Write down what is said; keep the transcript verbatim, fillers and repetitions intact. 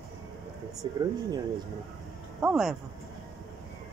Tem que ser grandinha mesmo, né? Então leva.